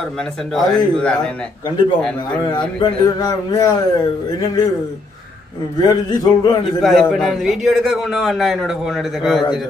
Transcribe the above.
ஒரு மனுஷன் ஒரு அன்பு தானே என்ன? கண்டிப்பா அன்பு உண்மையா என்னன்னு வேறு சொல்றோம். இப்ப நான் வீடியோ எடுக்க கொண்டு அண்ணா என்னோட போன் எடுத்து.